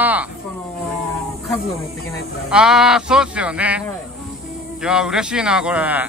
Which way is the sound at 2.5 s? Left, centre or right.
Centre.